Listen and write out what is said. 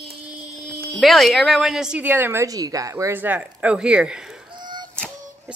Bailey, everybody wanted to see the other emoji you got. Where is that? Oh, here. It's